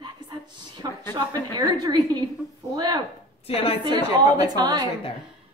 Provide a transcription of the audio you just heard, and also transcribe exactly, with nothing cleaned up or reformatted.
The heck is that shop in Airdrie? Flip. See, and I search it, but my phone is right there.